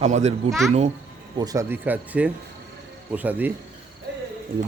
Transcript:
আমাদের বুটুনু প্রসাদি খাচ্ছে, প্রসাদি।